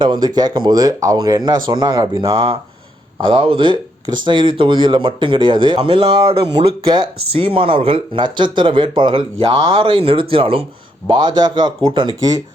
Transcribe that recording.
வந்து கேட்கும்போது அவங்க என்ன சொன்னாங்க அப்படின்னா, அதாவது கிருஷ்ணகிரி தொகுதியில் மட்டும் கிடையாது, தமிழ்நாடு முழுக்க சீமான் அவர்கள் நட்சத்திர வேட்பாளர்கள் யாரை நிறுத்தினாலும் பாஜக கூட்டணிக்கு